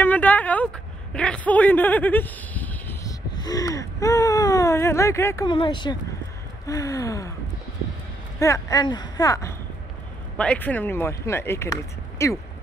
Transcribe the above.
Maar daar ook. Recht voor je neus. Ah, ja, leuk hè? Kom maar meisje. Ah. Ja, en ja. Maar ik vind hem niet mooi. Nee, ik het niet. Eeuw.